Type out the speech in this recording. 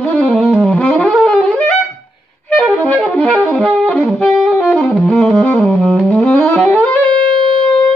(no speech)